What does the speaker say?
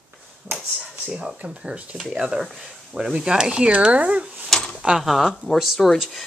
Let's see how it compares to the other. What do we got here? More storage.